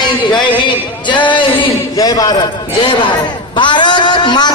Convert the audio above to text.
Jai Hind. Jai Hind. Jai Bharat. Jai Bharat. Bharat.